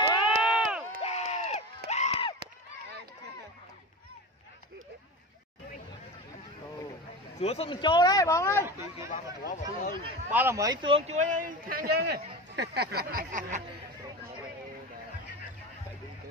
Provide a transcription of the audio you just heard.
ស្រួលសុទ្ធមិនចូលទេបងអើយ បាល់អ្វីសួងជួយខាងយើងឯង។